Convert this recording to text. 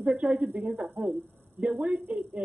Charity begins at home. The way.